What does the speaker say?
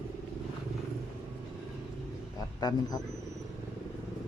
แป๊บนึงครับ